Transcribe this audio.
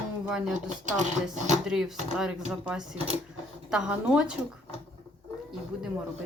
Ваня достав десь відрив старих запасів таганочок і будемо робити.